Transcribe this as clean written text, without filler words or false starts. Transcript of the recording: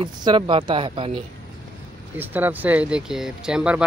इस तरफ बहता है पानी, इस तरफ से देखिए चैम्बर।